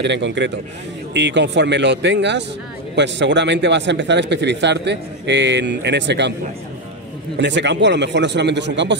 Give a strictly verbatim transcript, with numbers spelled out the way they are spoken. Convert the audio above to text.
En concreto. Y conforme lo tengas, pues seguramente vas a empezar a especializarte en, en ese campo. En ese campo a lo mejor no solamente es un campo,